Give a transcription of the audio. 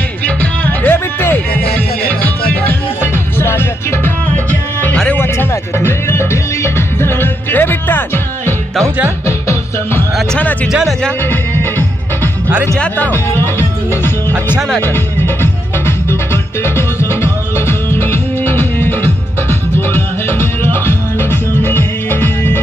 ए बिट्टे, अरे वो अच्छा नाचे। ए बिट्टन तू जा, अच्छा नाचे, जा ना जा। अरे जा तो अच्छा नाचा।